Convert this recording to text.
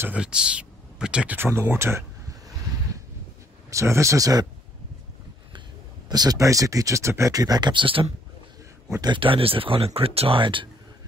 So that it's protected from the water. So this is basically just a battery backup system. What they've done is they've gone and grid tied.